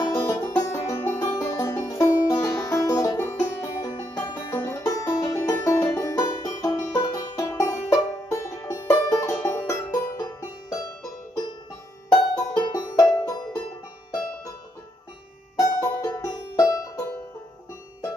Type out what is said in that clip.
(no speech)